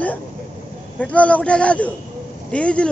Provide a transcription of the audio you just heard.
Petrol ఒకటే కాదు, diesel.